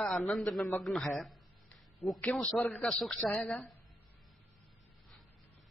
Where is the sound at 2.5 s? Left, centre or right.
Centre.